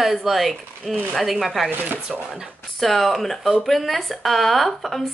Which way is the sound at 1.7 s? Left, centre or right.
Right.